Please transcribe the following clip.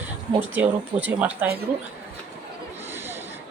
ಮೂರ್ತಿಯವರು ಪೂಜೆ ಮಾಡ್ತಾಯಿದ್ರು.